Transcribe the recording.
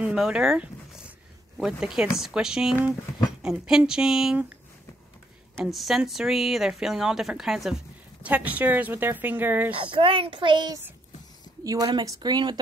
Motor with the kids squishing and pinching and sensory. They're feeling all different kinds of textures with their fingers. Green, please. You want to mix green with the